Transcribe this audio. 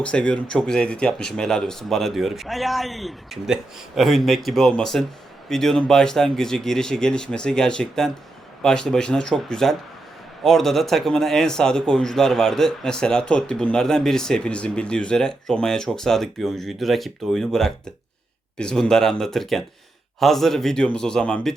Seviyorum. Çok güzel edit yapmışım. Helal olsun bana diyorum. Şimdi övünmek gibi olmasın. Videonun başlangıcı, girişi, gelişmesi gerçekten başlı başına çok güzel. Orada da takımına en sadık oyuncular vardı. Mesela Totti bunlardan birisi, hepinizin bildiği üzere Roma'ya çok sadık bir oyuncuydu. Rakip de oyunu bıraktı. Biz bunları anlatırken. Hazır videomuz o zaman.